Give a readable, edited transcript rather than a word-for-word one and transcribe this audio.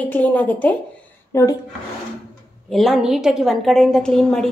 Clean ಆಗುತ್ತೆ ನೋಡಿ. ಎಲ್ಲ ನೀಟಾಗಿ ಒಂದು ಕಡೆಯಿಂದ ಕ್ಲೀನ್ ಮಾಡಿ.